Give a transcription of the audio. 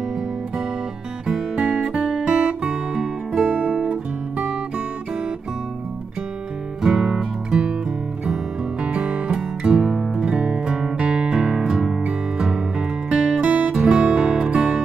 (no speech)